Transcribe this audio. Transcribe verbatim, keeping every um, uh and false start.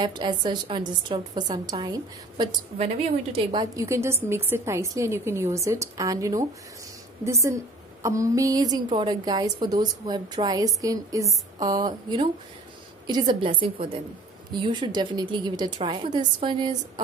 Left as such undisturbed for some time. But whenever you're going to take bath, you can just mix it nicely and you can use it. And you know, this is an amazing product, guys, for those who have dry skin. Is uh you know it is a blessing for them. You should definitely give it a try. This one is